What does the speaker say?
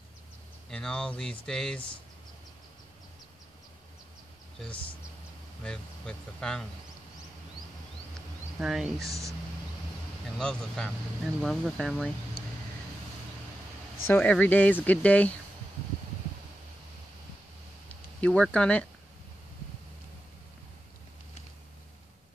In all these days, just live with the family. Nice. And love the family. And love the family. So every day is a good day. You work on it.